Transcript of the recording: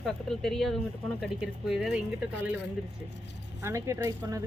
பக்கத்தில் தெரியாதவங்ககிட்ட போனால் கடிக்கிறதுக்கு போய் ஏதாவது எங்கிட்ட காலையில் வந்துருச்சு. அன்னைக்கே ட்ரை பண்ணது.